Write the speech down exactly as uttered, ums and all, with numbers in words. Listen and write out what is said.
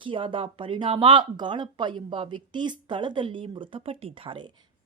ಡಿಕ್ಕಿಯಾದ ಪರಿಣಾಮ ಗಾಳಪ್ಪ ಎಂಬ ವ್ಯಕ್ತಿ ಸ್ಥಳದಲ್ಲಿ ಮೃತಪಟ್ಟಿದ್ದಾರೆ.